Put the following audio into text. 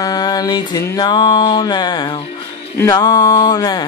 I need to know now, know now.